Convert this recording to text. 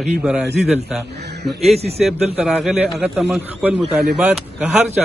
هغوی به راځي دلته. نو AC صاحب دلته راغلی، هغه ته موږ خپل مطالبات که هر چا.